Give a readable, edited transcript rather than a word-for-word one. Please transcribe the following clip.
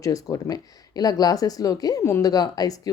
చేసుకోవటమే. ఇలా గ్లాసెస్లోకి ముందుగా ఐస్ క్యూబ్.